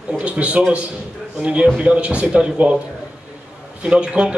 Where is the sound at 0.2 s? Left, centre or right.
Right.